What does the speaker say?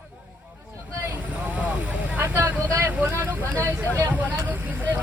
અશોકભાઈ, આ તો આ ગોગાએ હોનાનું બનાવ્યું છે એટલે આ હોનાનું.